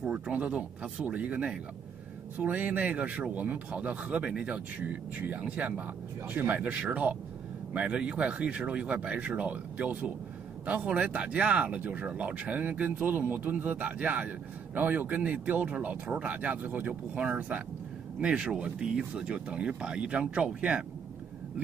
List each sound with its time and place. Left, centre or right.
0.1 s speech: right
18.2 s speech: centre